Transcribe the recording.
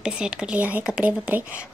पे सेट कर लिया है कपड़े वपड़े।